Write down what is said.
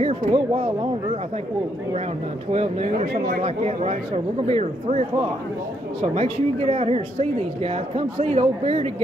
Here for a little while longer. I think we're around 12 noon or something like that, right? So we're going to be here at 3 o'clock. So make sure you get out here and see these guys. Come see the old bearded guy.